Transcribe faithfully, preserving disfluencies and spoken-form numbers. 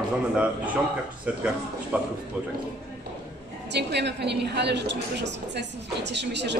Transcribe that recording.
Na dziesiątkach czy setkach przypadków w społeczeństwie. Dziękujemy, Panie Michale, życzymy dużo sukcesów i cieszymy się, że